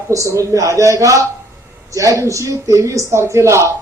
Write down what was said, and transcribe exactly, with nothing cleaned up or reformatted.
आपको समझ में आ जाएगा. ज्या दिवशी तेवीस तारखेला.